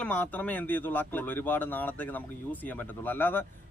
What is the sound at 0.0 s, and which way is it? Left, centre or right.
Speech, centre.